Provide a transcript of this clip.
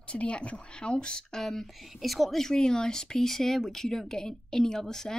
To the actual house. It's got this really nice piece here, which you don't get in any other set.